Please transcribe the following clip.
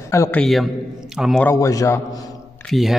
القيم المروجة في.